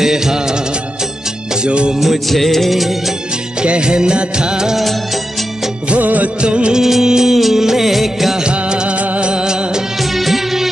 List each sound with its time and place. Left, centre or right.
0.0 s music of bollywood: centre
1.6 s music: right
2.2 s music: centre
3.6 s music of bollywood: right
5.9 s music of bollywood: right
6.4 s music: right
6.8 s music of bollywood: centre
7.1 s music: centre
7.3 s music: centre
8.5 s music of bollywood: right
9.2 s music: right
10.1 s music: centre